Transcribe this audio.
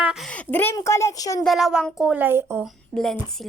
Dream Collection, dalawang kulay. Oh, blend sila.